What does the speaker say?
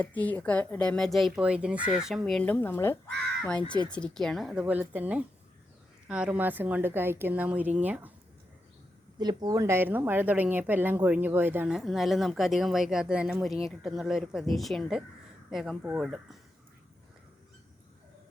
ഒക്കെ ഡാമേജായി പോയതിന് ശേഷം വീണ്ടും നമ്മൾ വാങ്ങിച്ചു വെച്ചിരിക്കുകയാണ്. അതുപോലെ തന്നെ 6 മാസം കൊണ്ട് കായ്ക്കുന്ന മുരിങ്ങ, ഇതിൽ പൂവുണ്ടായിരുന്നു. മഴ തുടങ്ങിയപ്പോൾ എല്ലാം കൊഴിഞ്ഞു പോയതാണ്. എന്നാലും നമുക്കധികം വൈകാതെ തന്നെ മുരിങ്ങ കിട്ടുന്നുള്ളൊരു പ്രതീക്ഷയുണ്ട്. വേഗം പൂവിടും.